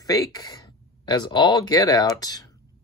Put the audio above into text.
Fake as all get out.